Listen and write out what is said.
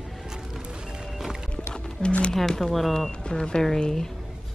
And they have the little Burberry.